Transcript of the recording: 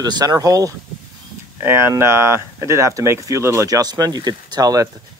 The center hole, and I did have to make a few little adjustments. You could tell that